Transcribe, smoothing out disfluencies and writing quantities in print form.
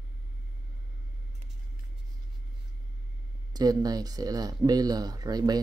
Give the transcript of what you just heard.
Trên đây sẽ là BL Ray-Ban.